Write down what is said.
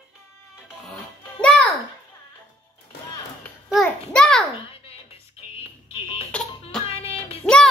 No. No. No.